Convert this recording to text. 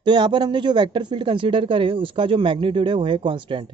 तो यहाँ पर हमने जो vector field consider करे उसका जो मैग्नीट्यूड है वो है कांस्टेंट।